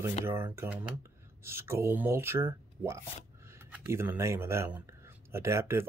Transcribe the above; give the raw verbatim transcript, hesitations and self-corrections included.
Jar uncommon. Skull Mulcher. Wow. Even the name of that one. Adaptive.